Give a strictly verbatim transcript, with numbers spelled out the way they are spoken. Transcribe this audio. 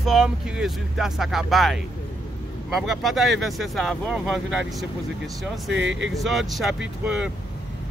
Fòm ki rezilta sa ka bay. M ap pataje vèsè sa avan, avan jounalis yo poze kesyon. Se Egzòd chapitre.